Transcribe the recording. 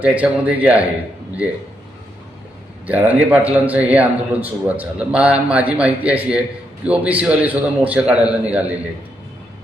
त्याच्यामध्ये जे आहे, म्हणजे जरांगे पाटलांचं हे आंदोलन सुरुवात झालं. माझी माहिती अशी आहे की OBCवाले सुद्धा मोर्चा काढायला निघालेले आहेत.